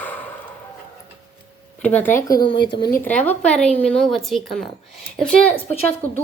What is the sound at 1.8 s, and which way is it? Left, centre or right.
Speech, centre.